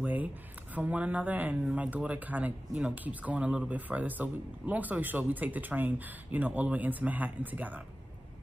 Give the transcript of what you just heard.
Away from one another, and my daughter kind of, you know, keeps going a little bit further. So long story short, we take the train, you know, all the way into Manhattan together.